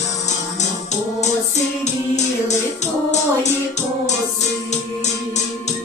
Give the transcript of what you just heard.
Рано посивіли твої коси.